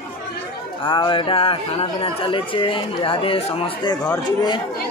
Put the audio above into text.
ଆଉ ଏଟା ଖାନା ପିନା ଚାଲିଛେ, ଇହାଦେ ସମସ୍ତେ ଘର ଯିବେ।